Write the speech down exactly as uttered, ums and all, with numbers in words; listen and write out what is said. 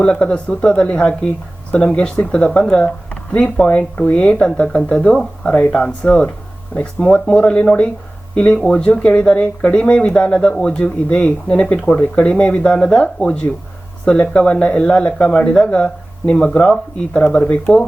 ಮೂಲಕದ ಸೂತ್ರದಲ್ಲಿ ಹಾಕಿ. ಸೊ ನಮ್ಗೆ ಎಷ್ಟು ಸಿಗ್ತದಪ್ಪ ಅಂದ್ರೆ three point to eight ಅಂತಕ್ಕಂಥದ್ದು right answer. Next ಮೂವತ್ತ್ಮೂರಲ್ಲಿ ನೋಡಿ, ಇಲ್ಲಿ ಓಜಿವ್ ಕೇಳಿದ್ದಾರೆ. ಕಡಿಮೆ ವಿಧಾನದ ಓಜಿವ್ ಇದೆ. ನೆನಪಿಟ್ಕೊಡ್ರಿ, ಕಡಿಮೆ ವಿಧಾನದ ಓಜಿವ್. ಸೊ ಲೆಕ್ಕವನ್ನು ಎಲ್ಲ ಲೆಕ್ಕ ಮಾಡಿದಾಗ ನಿಮ್ಮ ಗ್ರಾಫ್ ಈ ಥರ ಬರಬೇಕು.